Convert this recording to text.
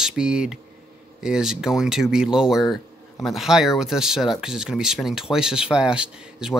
Speed is going to be lower, I meant higher with this setup because it's going to be spinning twice as fast as what